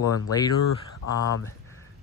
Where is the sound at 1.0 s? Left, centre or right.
Left.